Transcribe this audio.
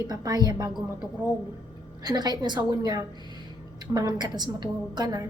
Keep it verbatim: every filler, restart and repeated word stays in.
Papaya bago maturog. Ano kahit nga sawan nga mangan ka tas maturog ka na.